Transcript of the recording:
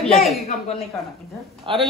नहीं, हमको नहीं करना। अरे।